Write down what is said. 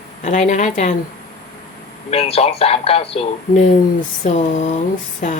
อะไรนะคะอาจารย์ 12390 123